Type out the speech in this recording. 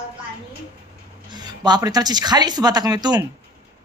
पानी। बाप रे, इतना चीज खा ली सुबह तक में तुम।